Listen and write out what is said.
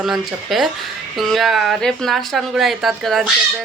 అని చెప్పి, ఇంకా రేపు నాష్టాను కూడా అవుతుంది కదా అని చెప్పి.